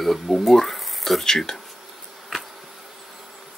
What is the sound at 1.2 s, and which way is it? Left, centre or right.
Speech, centre.